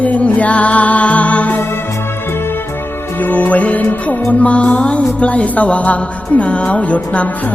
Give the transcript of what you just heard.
งยาว อยู่เวรโคนไม้ใกล้สว่าง หนาวหยดน้ำ